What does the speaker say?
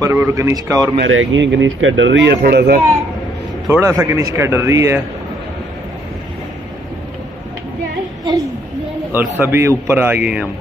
पर और गणेश और मैं रह गई हैं। गणेश का डर रही है थोड़ा सा गणेश का डर रही है। और सभी ऊपर आ गए हैं हम।